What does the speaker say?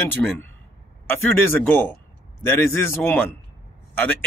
Gentlemen, a few days ago, there is this woman at the